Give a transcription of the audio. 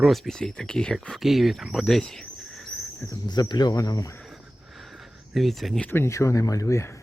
Росписей, таких як в Києві, там, в Одесі, там, запльованому. Дивіться, ніхто нічого не малює.